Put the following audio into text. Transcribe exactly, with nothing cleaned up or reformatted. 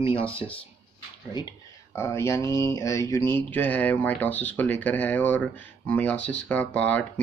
Meiosis, right? यानी unique जो है माइटोसिस को लेकर है और मियोसिस का पार्ट।